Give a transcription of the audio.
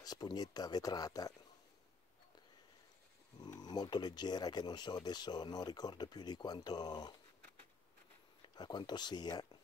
Spugnetta vetrata, molto leggera, che non so adesso, non ricordo più di quanto a quanto sia.